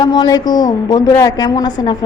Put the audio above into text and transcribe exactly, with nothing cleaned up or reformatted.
আসসালামু আলাইকুম বন্ধুরা, কেমন আছেন আপনারা?